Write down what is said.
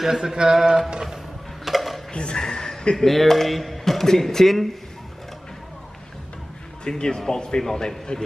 Jessica. Mary. Tin. Tin gives Bolts female name.